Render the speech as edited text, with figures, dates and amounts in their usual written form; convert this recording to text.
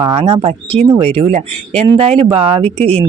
വാങ്ങാൻ പറ്റിയെന്ന് വരൂല. എന്തായാലും ഭാവിക്ക്.